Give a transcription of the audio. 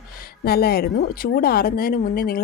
നല്ലതായിരുന്നു. ചൂടാറുന്നതിന് മുന്നേ നിങ്ങൾ